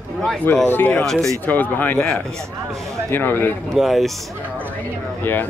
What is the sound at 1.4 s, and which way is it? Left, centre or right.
Speech, left.